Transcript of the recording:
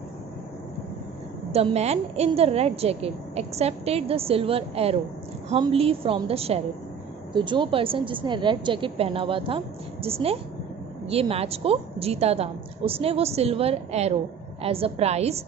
The man in the red jacket accepted the silver arrow humbly from the sheriff. तो जो person जिसने red jacket पहना हुआ था, जिसने ये मैच को जीता था, उसने वो silver arrow as a prize.